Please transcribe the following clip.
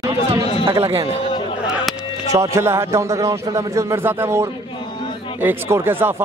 अगला गेंद शॉट खेला है down the ground, fielder मौजूद मिर्जा तैमूर, एक स्कोर के इजाफा।